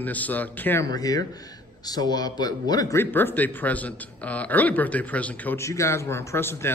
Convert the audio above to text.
This camera here. So, but what a great birthday present, early birthday present, Coach. You guys were impressive down.